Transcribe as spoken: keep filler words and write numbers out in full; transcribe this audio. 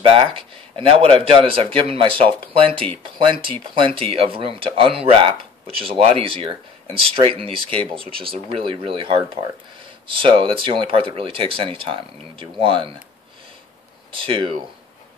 Back, and now what I've done is I've given myself plenty, plenty, plenty of room to unwrap, which is a lot easier, and straighten these cables, which is the really, really hard part. So that's the only part that really takes any time. I'm gonna do one, two,